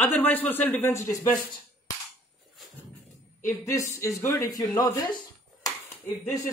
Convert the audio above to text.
Otherwise, for self-defense, it is best. If this is good, if you know this, if this is